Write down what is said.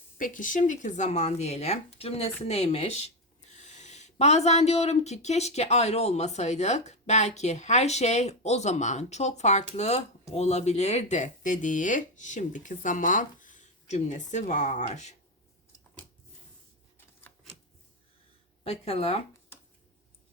Peki şimdiki zaman diyelim. Cümlesi neymiş? Bazen diyorum ki keşke ayrı olmasaydık. Belki her şey o zaman çok farklı olabilirdi dediği şimdiki zaman cümlesi var. Bakalım.